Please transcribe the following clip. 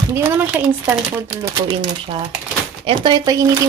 Hindi mo naman siya instant food, lutuin mo siya. Ito, initin.